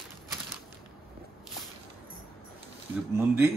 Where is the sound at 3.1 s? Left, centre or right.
Centre.